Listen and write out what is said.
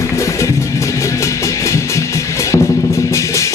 (no speech)